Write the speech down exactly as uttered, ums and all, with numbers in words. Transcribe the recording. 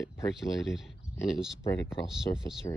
It percolated and it was spread across surface area.